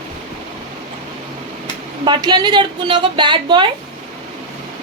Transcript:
బట్టలన్నీ తడుపుకున్నావు bad boy.